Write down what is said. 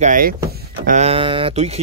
Cái túi khí.